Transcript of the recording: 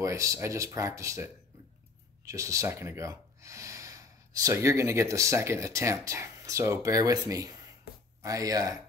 Voice. I just practiced it just a second ago. So you're going to get the second attempt. So bear with me. I